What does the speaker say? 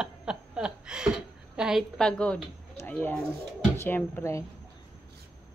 Kahit pagod. Ayan. Siyempre.